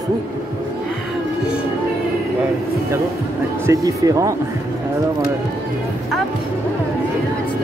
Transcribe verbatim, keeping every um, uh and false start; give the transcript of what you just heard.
Fou. Ah oui. Ouais, c'est différent. Alors, euh... Hop. Et le petit